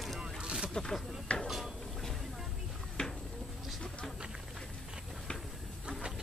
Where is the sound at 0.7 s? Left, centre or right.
Centre.